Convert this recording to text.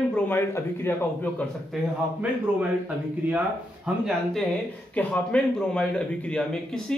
Bromide अभिक्रिया का उपयोग कर सकते हैं। हॉफमैन ब्रोमाइड अभिक्रिया हम जानते हैं कि हॉफमैन ब्रोमाइड अभिक्रिया में किसी